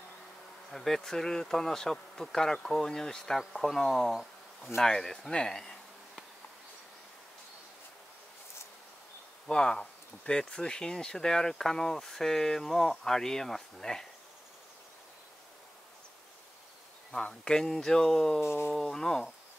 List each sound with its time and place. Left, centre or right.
0.7 s speech: centre
9.5 s speech: centre
17.1 s speech: centre
18.4 s a sound: left
18.7 s speech: centre